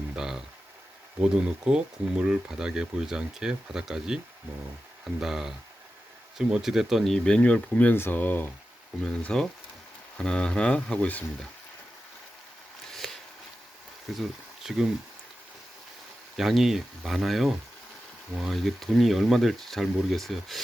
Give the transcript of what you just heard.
모두 넣고 국물을 바닥에 보이지 않게 바닥까지 뭐 한다. 지금 어찌됐든 이 매뉴얼 보면서 하나하나 하고 있습니다. 그래서 지금 양이 많아요. 와, 이게 돈이 얼마 될지 잘 모르겠어요.